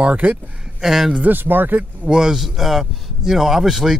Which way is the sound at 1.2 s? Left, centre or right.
Right.